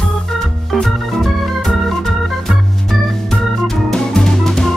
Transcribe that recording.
(no speech)